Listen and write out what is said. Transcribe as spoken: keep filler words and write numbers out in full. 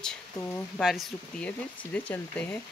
तो बारिश रुकती है फिर सीधे चलते हैं।